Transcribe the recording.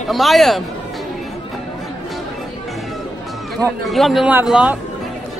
Amaya. You want to be on my vlog?